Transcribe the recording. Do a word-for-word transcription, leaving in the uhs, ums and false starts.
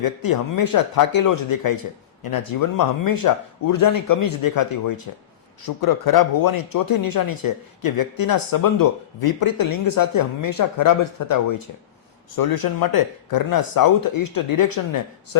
વ્યક્તિ હંમેશા થાકેલો જ દેખાય છે. એના જીવનમાં હંમેશા ઉર્જાની કમી જ દેખાતી હોય છે. શુક્ર ખરાબ હોવાની ચોથી નિશાની છે કે વ્યક્તિના સંબંધો વિપરીત લિંગ સાથે હંમેશા ખરાબ જ થતા હોય છે. સોલ્યુશન માટે ઘરના સાઉથ ઈસ્ટ ડિરેક્શનને.